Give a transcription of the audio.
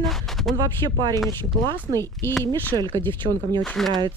Он вообще парень очень классный. И Мишелька, девчонка, мне очень нравится.